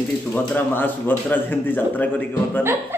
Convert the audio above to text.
ସୁଭଦ୍ରା, ମା ସୁଭଦ୍ରା ଯେମିତି ଯାତ୍ରା କରିକି ବର୍ତ୍ତମାନ।